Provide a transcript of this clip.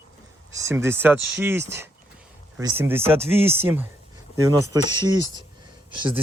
76, 88, 96, 60.